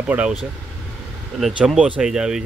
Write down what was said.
પાપડ આવશે અને jumbo size આવી.